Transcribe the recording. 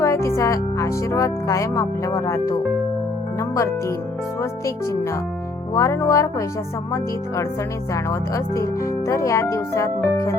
तिचा आशीर्वाद कायम आपल्यावर राहतो. नंबर 3, स्वस्तिक चिन्ह. वारंवार पैशासंबंधित अडचणी जाणवत असतील तर या दिवसात मुख्य.